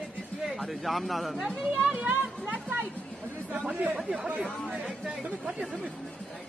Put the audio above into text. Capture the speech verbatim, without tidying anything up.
अरे जाम ना. यार यार, लेफ्ट साइड.